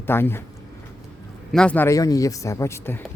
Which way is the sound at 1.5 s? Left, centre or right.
Centre.